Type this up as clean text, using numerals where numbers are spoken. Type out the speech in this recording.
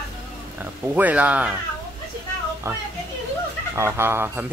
不会啦。我不行啦，我不会给你录。好好好，很。